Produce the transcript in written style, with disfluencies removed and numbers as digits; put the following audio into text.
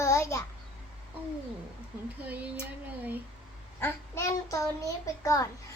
อะ โอ้ของเธอเยอะๆเลย อ่ะเล่นตัวนี้ไปก่อน